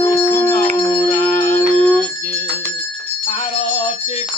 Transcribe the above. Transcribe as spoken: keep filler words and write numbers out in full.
Krishna Murari କେ ଆରତି।